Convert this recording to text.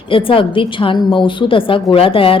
याचा अगदी छान मौसूद असा गोळा तयार.